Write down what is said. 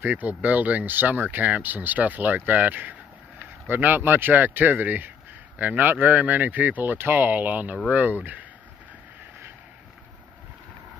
People building summer camps and stuff like that, but not much activity and not very many people at all on the road.